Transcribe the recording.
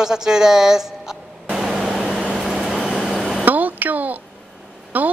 乗車中です。東京。